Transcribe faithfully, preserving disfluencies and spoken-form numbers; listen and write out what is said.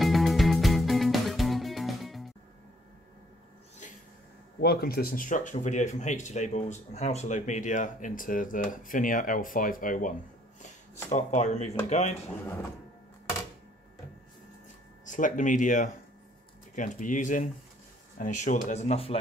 Welcome to this instructional video from H D Labels on how to load media into the Afinia L five oh one. Start by removing the guide. Select the media you're going to be using and ensure that there's enough